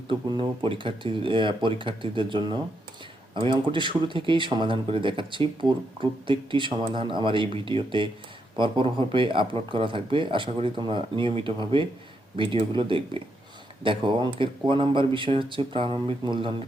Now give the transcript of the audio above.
গুরুত্বপূর্ণ পরীক্ষার্থীদের জন্য। আমি অঙ্কটি শুরু থেকেই সমাধান করে দেখাচ্ছি। প্রত্যেকটি সমাধান আমার এই ভিডিওতে পরপরভাবে আপলোড করা থাকবে। আশা করি তোমরা নিয়মিতভাবে ভিডিওগুলো দেখবে। দেখো, অঙ্কের ক নাম্বার বিষয় হচ্ছে প্রারম্ভিক মূলধনের।